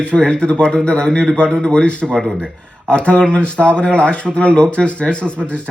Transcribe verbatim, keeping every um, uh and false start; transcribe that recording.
Health department, revenue department, police department, അർദ്ധ government സ്ഥാപനങ്ങൾ, ആശുപത്രികൾ, ഡോക്ടേഴ്സ്, നഴ്സസ്, മറ്റ്.